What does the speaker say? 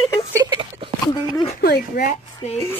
They look like rat snakes.